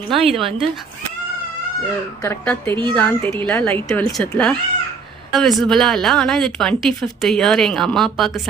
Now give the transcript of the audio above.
இது வந்து கரெக்டாக தெரியுதான்னு தெரியல, லைட்டு வெளிச்சத்தில் விசிபிளாக இல்லை. ஆனால் இது 25th year எங்கள் அம்மா அப்பாவுக்கு.